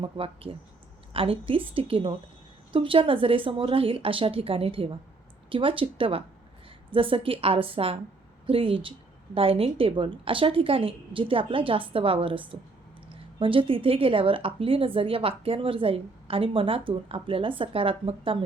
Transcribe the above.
वाक्य आणि ती स्टिकी नोट तुमच्या नजरेसमोर राहील अशा ठिकाणी ठेवा किंवा चिकटवा, जसं की आरसा, fridge, dining table अशा ठिकाणी जिथे आपला जास्त वावर असतो. म्हणजे तिथे गेल्यावर आपली नजर या वाक्यांवर जाईल आणि मनातून आपल्याला सकारात्मकता मिळेल.